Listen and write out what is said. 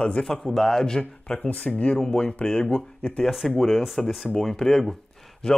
Fazer faculdade para conseguir um bom emprego e ter a segurança desse bom emprego. Já